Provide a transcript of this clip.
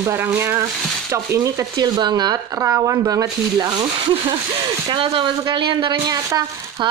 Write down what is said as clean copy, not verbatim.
Barangnya Chop ini kecil banget, rawan banget hilang. Kalau sobat sekalian ternyata